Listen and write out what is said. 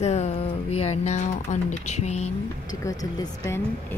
So we are now on the train to go to Lisbon.